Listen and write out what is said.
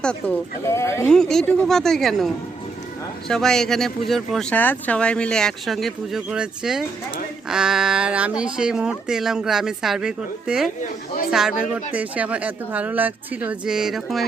তো এইটুকু পাতায় কেন? সবাই এখানে পুজোর প্রসাদ, সবাই মিলে একসঙ্গে পুজো করেছে। আর আমি সেই মুহূর্তে এলাম গ্রামে সার্ভে করতে। সার্ভে করতে এসে আমার এত ভালো লাগছিল যে এরকম আমি।